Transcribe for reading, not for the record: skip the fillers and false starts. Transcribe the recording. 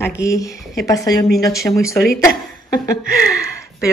Aquí he pasado yo mi noche muy solita. Pero